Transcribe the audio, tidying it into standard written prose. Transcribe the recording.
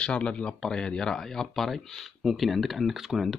لهاد l'appareil هادي، راه اي appareil ممكن عندك انك تكون عندك.